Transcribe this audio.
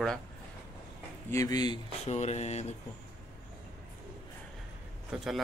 थोड़ा ये भी सो रहे हैं देखो। तो चलो।